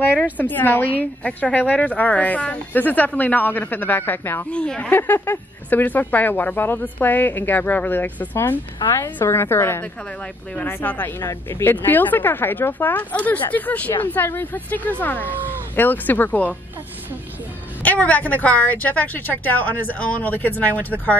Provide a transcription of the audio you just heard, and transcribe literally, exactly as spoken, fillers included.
Highlighters, some yeah. smelly extra highlighters. All right. This is definitely not all gonna fit in the backpack now. Yeah. So we just walked by a water bottle display and Gabrielle really likes this one. I so we're gonna throw it in. The color light blue, and I thought that, you know, it'd be nice It feels like a hydro flask. Oh, there's sticker sheet yeah. inside where you put stickers on it. It looks super cool. That's so cute. And we're back in the car. Jeff actually checked out on his own while the kids and I went to the car.